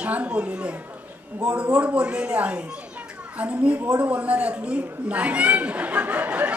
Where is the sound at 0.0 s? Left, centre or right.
Right.